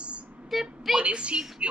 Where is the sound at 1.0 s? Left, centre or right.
Right.